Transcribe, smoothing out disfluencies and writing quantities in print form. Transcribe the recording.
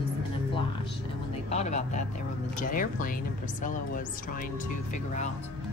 In a flash. And when they thought about that, they were on the jet airplane, and Priscilla was trying to figure out